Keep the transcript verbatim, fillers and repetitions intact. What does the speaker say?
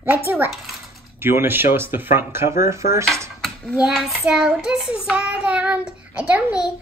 Let's do it. Do you want to show us the front cover first? Yeah, so this is it, and I don't need.